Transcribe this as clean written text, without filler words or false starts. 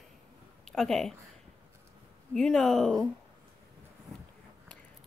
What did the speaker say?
Okay. You know,